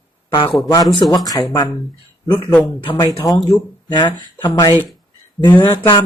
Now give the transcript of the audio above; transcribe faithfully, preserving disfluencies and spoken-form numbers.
ปรากฏว่ารู้สึกว่าไขมันลดลงทำไมท้องยุบนะทำไม เนื้อกล้าม